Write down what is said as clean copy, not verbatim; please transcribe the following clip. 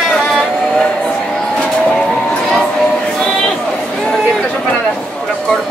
Porque estas son para los cortos.